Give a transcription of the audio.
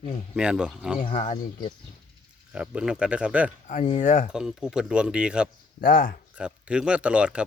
นี่ แม่นบ่เอา นี่ 5 นี่ 7 ครับ เบิ่งนำกันเด้อครับเด้อ อันนี้เด้อ ของผู้เพิ่นดวงดีครับ เด้อ ครับ ถืกมาตลอดครับ